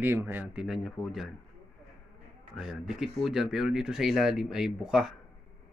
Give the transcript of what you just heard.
Ayan, tingnan niyo po dyan. Ayan, dikit po dyan, pero dito sa ilalim ay buka.